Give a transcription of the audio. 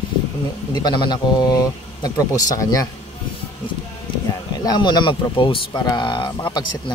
Hindi pa naman ako nag-propose sa kanya. Yan, kailangan mo na mag-propose para makapag-set ng